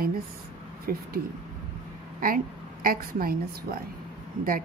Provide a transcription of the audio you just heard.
Minus 15 and x minus y, that.